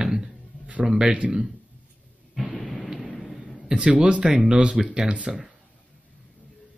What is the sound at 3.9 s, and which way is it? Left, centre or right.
Speech, right.